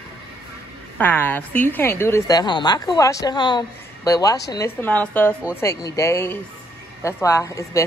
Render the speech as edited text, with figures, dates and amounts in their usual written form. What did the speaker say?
5. See, you can't do this at home. I could wash at home, but washing this amount of stuff will take me days. That's why it's best.